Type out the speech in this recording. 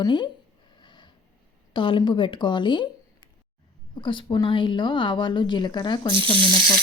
తాలింపు పెట్టుకోవాలి. ఒక స్పూన్ ఆయిల్లో ఆవాలు, జీలకర్ర, కొంచెం మినపప్పు.